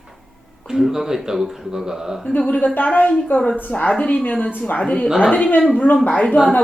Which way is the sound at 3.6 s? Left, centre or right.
Left.